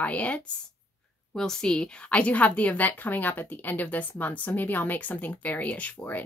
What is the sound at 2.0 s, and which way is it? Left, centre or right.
Speech, left.